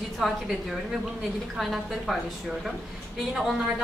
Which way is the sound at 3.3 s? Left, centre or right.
Centre.